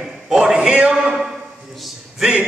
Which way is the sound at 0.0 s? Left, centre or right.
Centre.